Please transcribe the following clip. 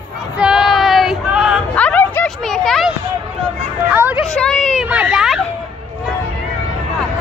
So, I don't judge me, okay? I'll just show you my dad.